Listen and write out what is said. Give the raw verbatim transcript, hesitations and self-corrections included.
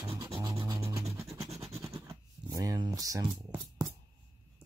Come on. Win symbol.